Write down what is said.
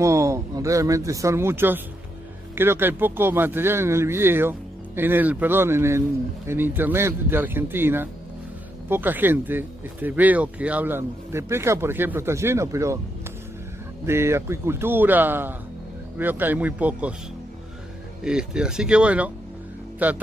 Realmente son muchos. Creo que hay poco material en el video, en internet de Argentina. Poca gente, veo que hablan de pesca, por ejemplo, está lleno, pero de acuicultura veo que hay muy pocos. Así que bueno,